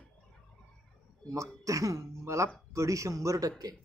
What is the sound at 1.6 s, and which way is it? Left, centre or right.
A woman's voice, right.